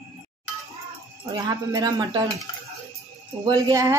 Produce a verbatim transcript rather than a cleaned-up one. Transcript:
और यहाँ पे मेरा मटर उबल गया है।